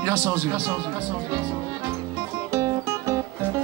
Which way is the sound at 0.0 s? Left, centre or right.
Right.